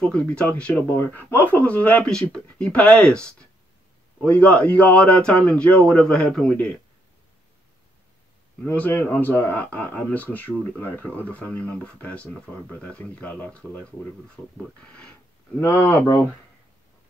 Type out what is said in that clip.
Motherfuckers be talking shit about her. Motherfuckers was happy he passed. Or you got all that time in jail, whatever happened with that. You know what I'm saying? I'm sorry, I misconstrued like her other family member for passing for her brother. I think he got locked for life or whatever the fuck. But nah, bro.